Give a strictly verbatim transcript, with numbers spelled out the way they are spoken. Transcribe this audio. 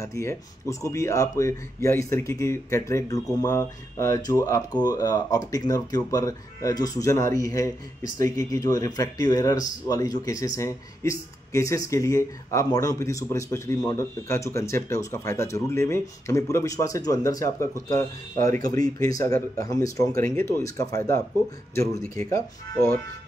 आती है उसको भी आप, या इस तरीके की कैटरेक्ट, ग्लूकोमा, जो आपको ऑप्टिक नर्व के ऊपर जो सूजन आ रही है, इस तरीके की जो रिफ्रैक्टिव एरर्स वाली जो केसेस हैं, इस केसेस के लिए आप modern homeopathy super speciality model का जो कंसेप्ट है उसका फ़ायदा जरूर लेवें। हमें पूरा विश्वास है जो अंदर से आपका खुद का रिकवरी फेस अगर हम स्ट्रॉन्ग करेंगे तो इसका फ़ायदा आपको ज़रूर दिखेगा। और।